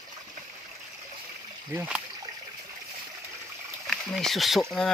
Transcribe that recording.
Yun. May suso na.